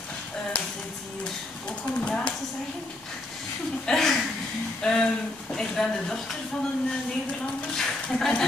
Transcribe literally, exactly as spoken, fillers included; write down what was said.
Uh, zit hier ook om ja te zeggen. um, ik ben de dochter van een uh, Nederlander.